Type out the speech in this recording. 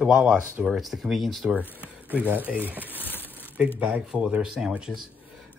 The Wawa store, it's the convenience store. We got a big bag full of their sandwiches.